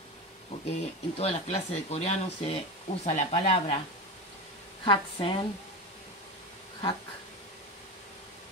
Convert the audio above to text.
Porque en todas las clases de coreano se usa la palabra haksen, hak.